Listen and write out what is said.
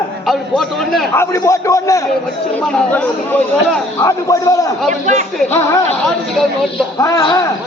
அப்படி போட்ட உடனே அப்படி போட்டு உடனே வச்சிருமா, நான் ஆட்டுக்கு போயிட்டு வரேன். ஆட்டுக்கு போயிட்டு வரேன். அப்படின்னு சொல்லிட்டு ஆட்டுக்கு கிளம்பி வந்துட்டேன். ஆ, ஆ.